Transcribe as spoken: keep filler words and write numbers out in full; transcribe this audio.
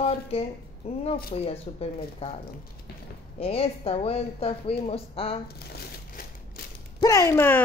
Porque no fui al supermercado. En esta vuelta fuimos a Primark.